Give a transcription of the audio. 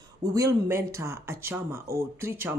We will mentor a chama or three chama.